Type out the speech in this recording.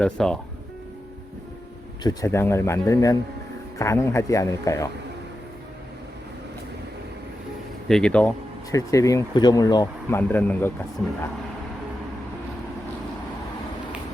그래서 주차장을 만들면 가능하지 않을까요? 여기도 철제빔 구조물로 만들었는 것 같습니다.